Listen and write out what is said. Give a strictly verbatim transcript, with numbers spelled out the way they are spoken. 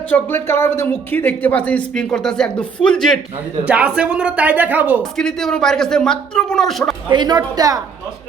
Chocolate কালারের মধ্যে মুখী দেখতে পাচ্ছেন, স্প্রিং করতেছে একদম ফুল জেট। যা আছে বন্ধুরা তাই দেখাবো। আজকে নিতে পারবো বাইরের কাছ থেকে মাত্র পনেরোশো টাকা এই নটটা।